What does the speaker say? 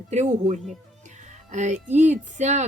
Треугольник. І ця